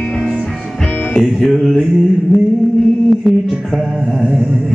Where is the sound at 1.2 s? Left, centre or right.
Centre.